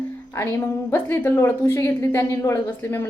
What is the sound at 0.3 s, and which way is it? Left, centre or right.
A woman's voice, left.